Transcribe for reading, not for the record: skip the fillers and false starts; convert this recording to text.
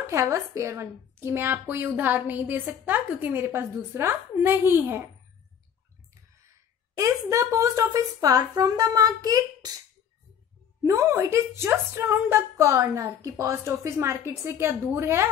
Have a spare one, कि मैं आपको ये उधार नहीं दे सकता क्योंकि मेरे पास दूसरा नहीं है। Is the post office far from the market? No, it is just round the corner. कि post office market से क्या दूर है?